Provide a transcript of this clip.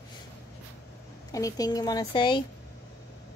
Anything you want to say?